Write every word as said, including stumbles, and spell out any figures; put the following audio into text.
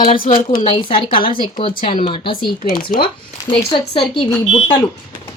Colours వరకు ఉన్నాయి. ఈసారి కలర్స్ ఎక్కువ వచ్చాయన్నమాట సీక్వెన్స్లో. నెక్స్ట్ వచ్చేసరికి ఇవి బుట్టలు.